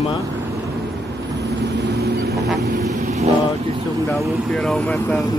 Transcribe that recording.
Tol Cisumdawu kilometer.